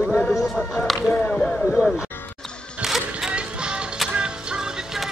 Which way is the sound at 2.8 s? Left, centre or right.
Centre.